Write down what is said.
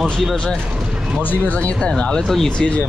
Możliwe, że nie ten, ale to nic, jedziemy.